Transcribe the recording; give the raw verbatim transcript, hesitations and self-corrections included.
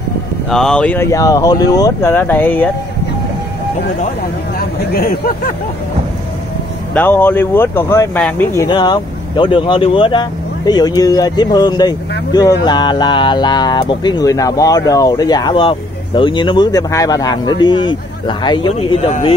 Ờ, nó giờ Hollywood là nó đầy hết. Không có nói đâu, Việt Nam phải ghê quá. Đâu Hollywood còn có cái màn biết gì nữa không? Chỗ đường Hollywood á, ví dụ như Chiếm Hương đi, Chiếm Hương là là là một cái người nào model nó giả không? Tự nhiên nó mướn thêm hai ba thằng để đi lại giống như interview.